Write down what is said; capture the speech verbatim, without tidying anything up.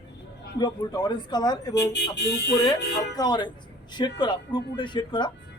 পুরো ফুলটা orange colour এবং আপনি উপরে হালকা অরেঞ্জ শেড করা, পুরো পুরো শেড করা।